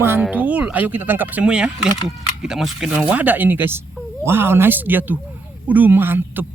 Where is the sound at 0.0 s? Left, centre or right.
Centre.